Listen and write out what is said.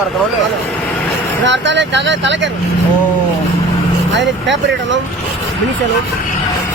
അറക്കണം അല്ലേ? ഇത് അറുത്താലേ തലക്കയറും. ഓ. അതിന് പേപ്പർ ഇടണം, മിനിസണം.